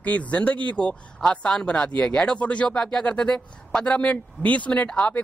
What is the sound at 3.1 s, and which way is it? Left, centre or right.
Speech, left.